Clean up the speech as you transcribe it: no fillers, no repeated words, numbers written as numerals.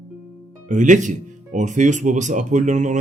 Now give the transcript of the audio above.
Öyle ki Orpheus babası Apollon'un ona